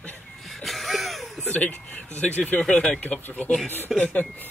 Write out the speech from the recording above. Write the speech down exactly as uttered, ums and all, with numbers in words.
This makes, this makes me feel really uncomfortable.